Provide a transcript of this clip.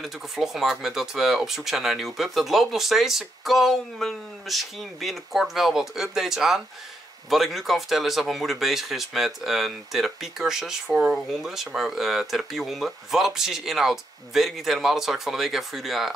Natuurlijk een vlog gemaakt met dat we op zoek zijn naar een nieuwe pup. Dat loopt nog steeds. Er komen misschien binnenkort wel wat updates aan. Wat ik nu kan vertellen is dat mijn moeder bezig is met een therapiecursus voor honden. Zeg maar therapiehonden. Wat het precies inhoudt, weet ik niet helemaal. Dat zal ik van de week even voor jullie